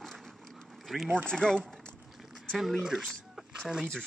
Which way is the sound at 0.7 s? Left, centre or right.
Centre.